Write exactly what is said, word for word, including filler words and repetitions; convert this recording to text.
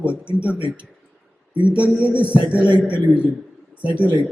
Internet internet satellite television, satellite.